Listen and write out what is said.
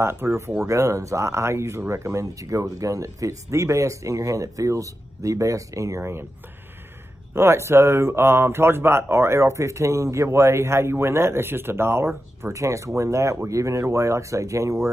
Three or four guns. I usually recommend that you go with a gun that fits the best in your hand, that feels the best in your hand. All right, so talking about our AR-15 giveaway, how do you win that? That's just $1 for a chance to win that. We're giving it away, like I say, January.